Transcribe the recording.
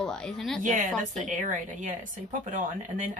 Isn't it? Yeah, that's the aerator, yeah. So you pop it on, and then